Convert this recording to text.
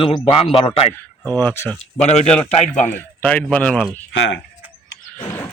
বান ভালো, টাইট। ও আচ্ছা। মানে ওইটা হলো টাইট বানের। টাইট বানের মাল। হ্যাঁ।